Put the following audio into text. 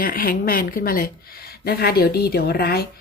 Hanged Man ขึ้นมาเลย นะคะ เดี๋ยวดีเดี๋ยวร้าย